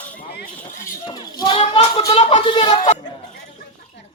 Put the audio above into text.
ఓయమ్మ, గుద్దల పంది.